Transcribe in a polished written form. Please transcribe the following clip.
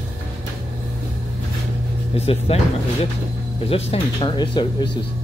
Is this thing turn? This is.